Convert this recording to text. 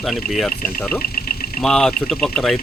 దాన్ని బీఆర్సీ అంటారు. మా చుట్టుపక్కల రైతు.